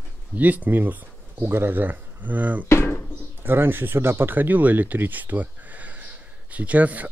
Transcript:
Есть минус у гаража. Раньше сюда подходило электричество. Сейчас